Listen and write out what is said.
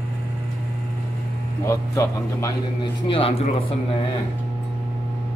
아따, 방전 많이 됐네. 충전 안 들어갔었네.